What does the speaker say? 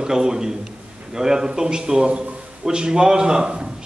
Онкологии говорят о том, что очень важно,